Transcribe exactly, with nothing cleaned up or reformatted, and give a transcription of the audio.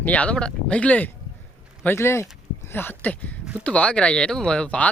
நீ அதை விட மைக்கிலே மைக்கிலே அத்தை முத்து பார்க்குறாங்க. என்ன.